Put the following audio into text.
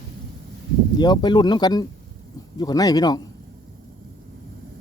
เดี๋ยวไปรุ่นน้ำกัน อยู่ข้างในพี่น้อง